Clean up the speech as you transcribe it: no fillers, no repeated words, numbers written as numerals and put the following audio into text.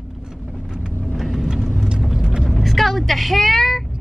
It's got like the hair.